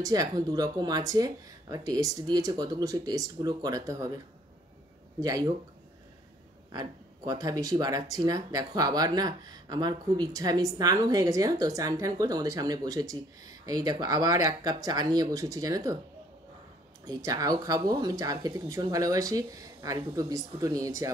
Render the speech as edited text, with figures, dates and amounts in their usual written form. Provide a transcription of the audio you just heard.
এখন দুরকম আছে, আবার টেস্ট দিয়েছে কতগুলো, সেই টেস্টগুলো করাতে হবে। যাই হোক, আর কথা বেশি বাড়াচ্ছি না। দেখো আবার না আমার খুব ইচ্ছা, আমি স্নানও হয়ে গেছে জানো তো, স্নান টান করে তোমাদের সামনে বসেছি। এই দেখো আবার এক কাপ চা নিয়ে বসেছি জানো তো, এই চাও খাবো, আমি চা খেতে ভীষণ ভালোবাসি। আর দুটো বিস্কুটও নিয়েছি।